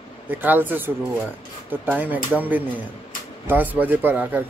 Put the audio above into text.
ये कल से शुरू हुआ है, तो टाइम एकदम भी नहीं है। 10 बजे पर आकर।